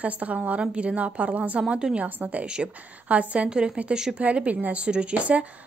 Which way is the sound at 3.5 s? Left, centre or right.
Centre.